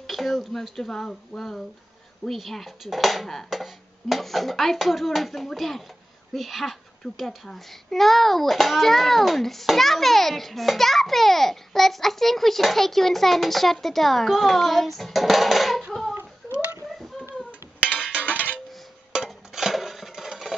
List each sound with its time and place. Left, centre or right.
0.0 s a child's voice: centre
14.3 s hands: centre
18.2 s music: left
19.2 s dishes: centre